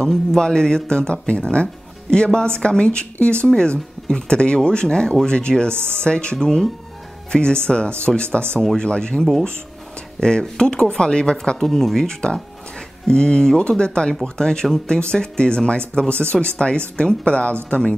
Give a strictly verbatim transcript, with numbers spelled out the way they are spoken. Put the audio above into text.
Não valeria tanto a pena, né? E é basicamente isso mesmo. Entrei hoje, né? Hoje é dia sete do um, fiz essa solicitação hoje lá de reembolso. É, tudo que eu falei vai ficar tudo no vídeo, tá? E outro detalhe importante, eu não tenho certeza, mas para você solicitar isso tem um prazo também.